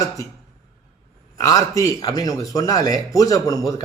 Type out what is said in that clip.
ஆர்த்தி அப்படின்னு நமக்கு சொன்னாலே பூஜை பண்ணும்போது.